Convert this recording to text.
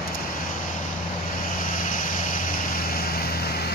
(no speech)